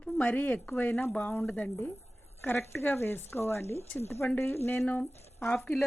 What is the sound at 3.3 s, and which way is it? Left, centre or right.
Speech, left.